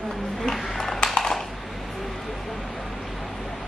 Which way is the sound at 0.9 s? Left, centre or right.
Left.